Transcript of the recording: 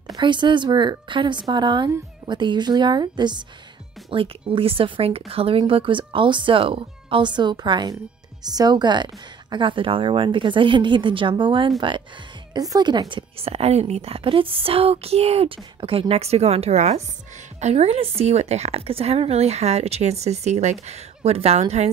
The prices were kind of spot on what they usually are. This like Lisa Frank coloring book was also Prime. So good. I got the dollar one because I didn't need the jumbo one, but it's like an activity set. I didn't need that, but it's so cute. Okay, next we go on to Ross, and we're gonna see what they have because I haven't really had a chance to see like what Valentine's